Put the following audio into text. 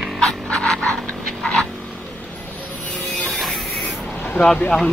Grabe ahon.